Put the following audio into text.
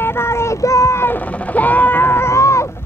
Everybody's dead! Terrorists!